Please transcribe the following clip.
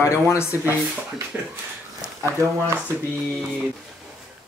I don't want us to be.